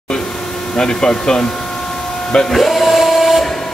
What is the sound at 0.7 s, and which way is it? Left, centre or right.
Speech, left.